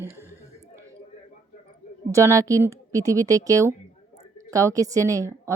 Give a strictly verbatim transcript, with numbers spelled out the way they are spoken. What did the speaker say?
জোনাকির পৃথিবীতে কেউ কাউকে চেনে?